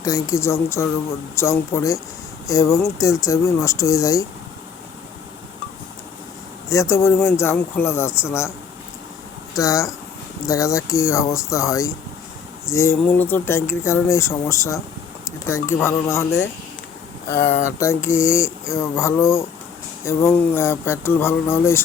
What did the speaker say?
ট্যাঙ্কি জং পড়ে এবং তেল চাবি নষ্ট হয়ে যায়। এত পরিমাণ জাম খোলা যাচ্ছে না। এটা দেখা যাক কী অবস্থা হয়। যে মূলত ট্যাঙ্কির কারণে এই সমস্যা। ট্যাঙ্কি ভালো না হলে, ট্যাঙ্কি ভালো এবং পেট্রোল ভালো না হলে এই।